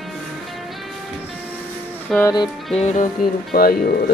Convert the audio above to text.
सारे पेड़ों की रोपाई हो।